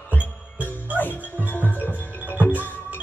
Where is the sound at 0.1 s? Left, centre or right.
Left.